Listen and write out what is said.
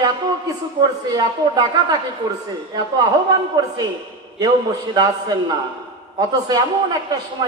এত কিছু করছে, এত ডাকাডাকি করছে, এত আহ্বান করছে, কেউ মসজিদ আসছেন না। অথচ এমন একটা সময়।